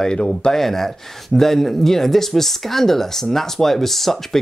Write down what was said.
Or bayonet, then, you know, this was scandalous, and that's why it was such big